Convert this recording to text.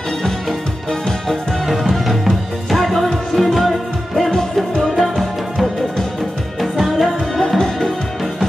자존심을 내 목숨보다 더 사랑한.